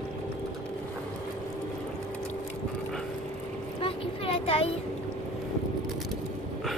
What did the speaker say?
Marc, il fait la taille.